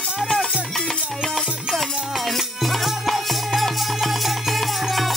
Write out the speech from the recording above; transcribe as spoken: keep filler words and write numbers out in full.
परदेसिया आवत नाही।